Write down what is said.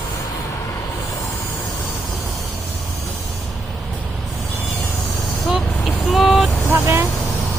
খুব স্মুথ ভাবে।